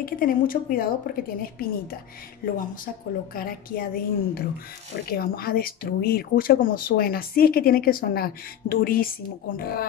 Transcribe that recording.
Hay que tener mucho cuidado porque tiene espinita. Lo vamos a colocar aquí adentro porque vamos a destruir. Escucha cómo suena. Así es que tiene que sonar durísimo, con rabia.